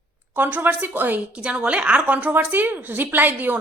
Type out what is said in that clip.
Controversy কি যেন বলে, আর কন্ট্রোভার্সির রিপ্লাই দিও।